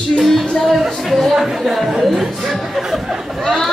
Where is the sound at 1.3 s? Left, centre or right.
Centre.